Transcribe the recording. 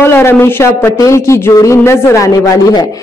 और अमीषा पटेल की जोड़ी नजर आने वाली है।